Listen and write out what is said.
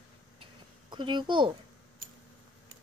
그리고.